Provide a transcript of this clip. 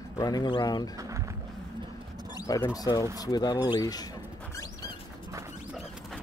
Running around by themselves without a leash.